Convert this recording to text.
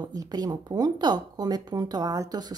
Il primo punto come punto alto su